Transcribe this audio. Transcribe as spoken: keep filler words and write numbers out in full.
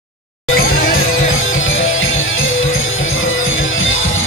(no speech)